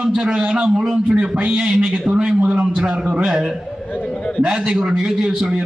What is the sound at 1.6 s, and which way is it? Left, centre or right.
A man's voice, centre.